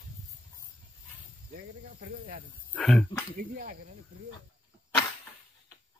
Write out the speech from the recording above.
Ya ini kan beruk ya. Iki akhirnya beruk.